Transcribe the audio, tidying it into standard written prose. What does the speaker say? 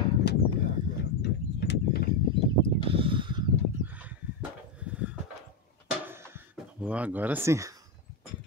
Agora sim.